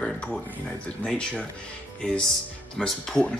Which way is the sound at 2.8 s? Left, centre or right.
Centre.